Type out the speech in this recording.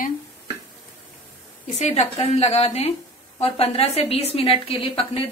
इसे ढक्कन लगा दें और 15 से 20 मिनट के लिए पकने।